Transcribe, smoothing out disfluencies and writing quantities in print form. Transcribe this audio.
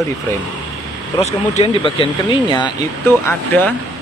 Di frame. Terus kemudian di bagian keningnya itu ada